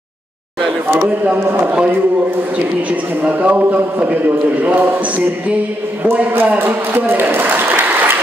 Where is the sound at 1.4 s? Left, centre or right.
Right.